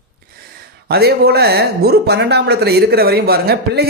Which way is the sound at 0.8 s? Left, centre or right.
Right.